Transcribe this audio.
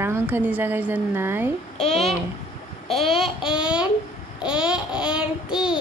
हांखोनि जागायजेननाय। A A N A N T.